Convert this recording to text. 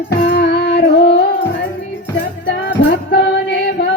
તારો. ભક્તોને.